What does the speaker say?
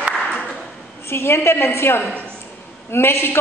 Siguiente mención. México.